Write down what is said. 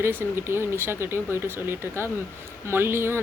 கதிரேசன்கிட்டையும் நிஷா கிட்டேயும் போயிட்டு சொல்லிட்டு இருக்கா. மல்லியும்.